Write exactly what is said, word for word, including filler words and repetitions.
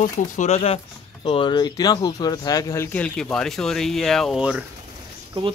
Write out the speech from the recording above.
बहुत खूबसूरत है और इतना खूबसूरत है कि हल्की हल्की बारिश हो रही है और कबूतर।